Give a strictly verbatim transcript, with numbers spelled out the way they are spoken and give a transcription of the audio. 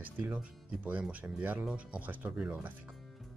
Estilos y podemos enviarlos a un gestor bibliográfico.